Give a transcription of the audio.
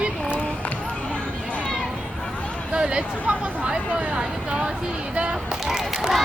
여기도. 그다음에 Let's go 한 번 더 할 거예요. 알겠죠? 시작.